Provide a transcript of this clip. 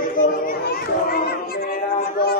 Corazón.